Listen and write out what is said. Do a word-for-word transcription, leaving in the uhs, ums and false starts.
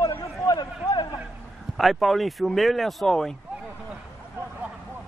Aí, Paulinho, filmei o lençol, hein?